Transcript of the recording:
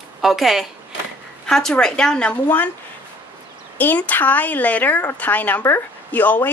Okay, how to write down number 1? In Thai letter or Thai number, you always